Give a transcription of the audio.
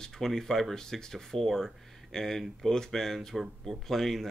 25 or 6 to 4, and both bands were playing.